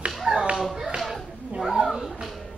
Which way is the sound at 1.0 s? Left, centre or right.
Centre.